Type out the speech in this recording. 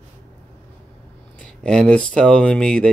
And it's telling me that